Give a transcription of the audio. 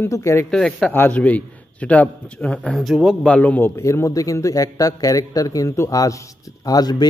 কিন্তু ক্যারেক্টার একটা আসবেই, সেটা যুবক বা লোমভ, এর মধ্যে কিন্তু একটা ক্যারেক্টার কিন্তু আসবে।